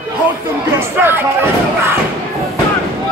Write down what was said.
Hunt them good. Start, Cutler.